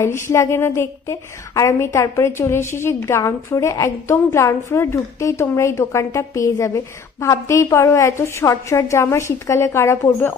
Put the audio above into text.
Stylish লাগে না দেখতে? আর আমি তারপরে চলে এসেছি গ্রাউন্ড ফ্লোরে। একদম গ্রাউন্ড ফ্লোরে ঢুকতেই তোমরা এই দোকানটা পেয়ে যাবে। ভাবতেই পারো এত শর্ট শর্ট জামা শীতকালে কারা পরবে।